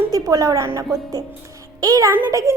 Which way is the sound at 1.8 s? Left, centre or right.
Right.